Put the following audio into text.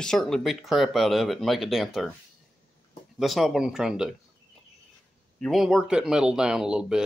Certainly beat the crap out of it and make a dent there. That's not what I'm trying to do. You want to work that metal down a little bit.